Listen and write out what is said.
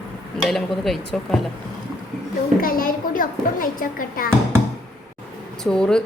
എന്തായാലും നമുക്കൊന്ന് കഴിച്ചു നോക്കാമല്ലോ. നമുക്ക് എല്ലാവരും കൂടി ഒപ്പം കഴിച്ചോക്കട്ടാ. ചോറ്.